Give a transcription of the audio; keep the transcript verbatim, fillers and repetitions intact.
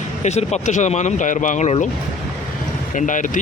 ഏകദേശം ഒരു പത്ത് ശതമാനം ടയർ ഭാഗങ്ങളുള്ളൂ. രണ്ടായിരത്തി.